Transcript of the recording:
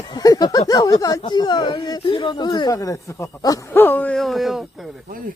나 왜 같이 가? 싫어는 좋다 그랬어. 왜요, 왜요? 좋다 그랬어.